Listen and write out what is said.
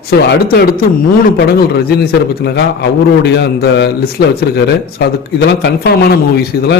So அடுத்து அடுத்து 3 படங்கள் ரஜினி சார் பார்த்தீங்கன்னாக்கா அவருடைய அந்த லிஸ்ட்டில் வச்சிருக்காரு. ஸோ அதுக்கு இதெல்லாம் கன்ஃபார்மான மூவிஸ். இதெல்லாம்.